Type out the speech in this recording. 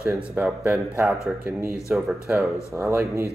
About Ben Patrick and knees over toes. I like knees.